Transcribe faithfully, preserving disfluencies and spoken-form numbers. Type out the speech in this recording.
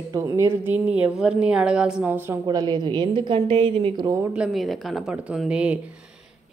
మీరు దీన్ని ఎవరిని అడగాల్సిన అవసరం కూడా లేదు, ఎందుకంటే ఇది మీకు రోడ్ల మీద కనపడుతుంది.